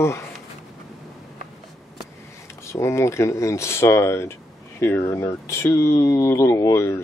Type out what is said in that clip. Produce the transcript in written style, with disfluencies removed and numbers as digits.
So I'm looking inside here, and there are two little wires.